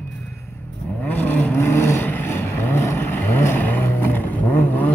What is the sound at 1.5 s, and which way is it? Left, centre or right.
Vehicle, left.